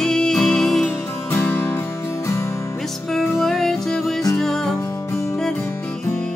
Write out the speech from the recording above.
Whisper words of wisdom, let it be.